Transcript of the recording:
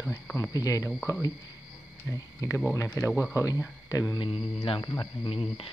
Thôi, có một cái dây đấu khởi. Đấy, những cái bộ này phải đấu qua khởi nhá, tại vì mình làm cái mặt này mình.